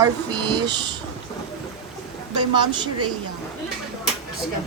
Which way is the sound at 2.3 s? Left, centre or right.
Centre.